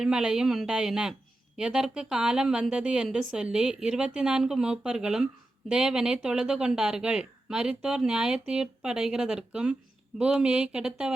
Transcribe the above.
கல்மழையும் உண்டாயின. எதற்குக் காலம் வந்தது என்று சொல்லி 24 மூப்பர்களும் தேவனைத் தொழுதுகொண்டார்கள். மரித்தோர் நியாயத்தீர்ப்படைகிறதற்கும் பூமியைக் கெடுத்தவர்களுக்கு.